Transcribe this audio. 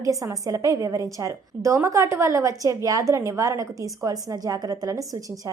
సమస్యలపై వివరించారు. దోమకాటు వల్ల వచ్చే వ్యాధుల నివారణకు తీసుకోవాల్సిన జాగ్రత్తలను సూచించారు.